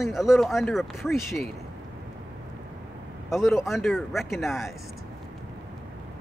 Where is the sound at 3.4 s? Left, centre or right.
Centre.